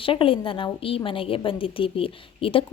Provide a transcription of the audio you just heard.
ವರ್ಷಗಳಿಂದ ನಾವು ಈ ಮನೆಗೆ ಬಂದಿದ್ದೀವಿ. ಇದಕ್ಕೂ.